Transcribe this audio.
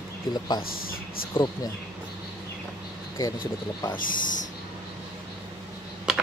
Dilepas skrupnya. Oke, ini sudah terlepas.